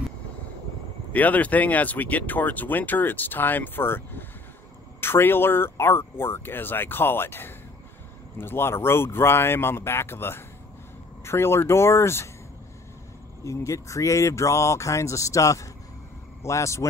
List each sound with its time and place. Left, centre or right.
1.1 s speech: left
13.4 s speech: left